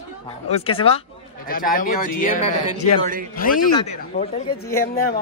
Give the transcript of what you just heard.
हाँ। उसके सिवा HR नहीं और GM है, बहन की लोड़ी। भाई होटल के GM ने।